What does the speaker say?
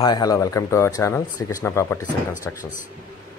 Hi, hello, welcome to our channel Srikrishna Properties and Constructions.